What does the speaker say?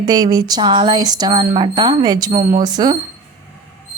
అయితే ఇవి చాలా ఇష్టం అన్నమాట, వెజ్ మోమోస్.